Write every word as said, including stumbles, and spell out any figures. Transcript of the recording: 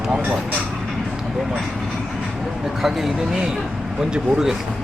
나온 것 같아. 아, 너무 맛있어. 근데 가게 이름이 뭔지 모르겠어.